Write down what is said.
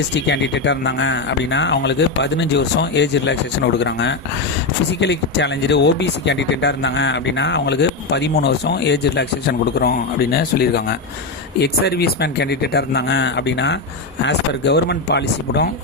ST கேண்டிடேட்டாக இருந்தாங்க அப்படின்னா அவங்களுக்கு 15 வருஷம் ஏஜ் ரிலாக்ஸேஷன் கொடுக்குறாங்க. Physically challenge OBC கேண்டிடேட்டாக இருந்தாங்க அப்படின்னா அவங்களுக்கு 13 வருஷம் ஏஜ் ரிலாக்ஸேஷன் கொடுக்குறோம் அப்படின்னு சொல்லியிருக்காங்க. Ex service man கேண்டிடேட்டாக இருந்தாங்க அப்படின்னா as per government policy படி.